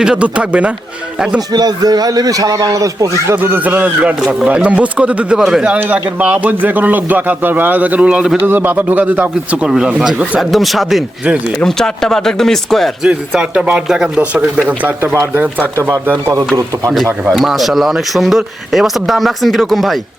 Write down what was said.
Litre দুধ থাকবে না একদম? 25 প্লাস যে ভাই নেবি, সারা বাংলাদেশ 25 লিটার দুধের চ্যানেলের গ্যারান্টি থাকবে ভাই। একদম বুঝ করে দিতে পারবেন। আর এই দেখেন, মা বোন যে কোনো লোক দোয়া খাতে পারবে। আর দেখেন, উলানের ভিতরে মাথা ঢোকা দিয়ে তাও কিচ্ছু করবি না ভাই, বুঝছেন? একদম স্বাধীন। জি। একদম চারটা বাট একদম স্কোয়ার। জি, চারটা বার দেখেন দর্শক, দেখেন চারটা বার দেখেন, চারটা বার দেখেন কত দূরত্ব ফাঁকে ফাঁকে ভাই। মাশাআল্লাহ, অনেক সুন্দর। এই বস্তার দাম রাখছেন কিরকম ভাই?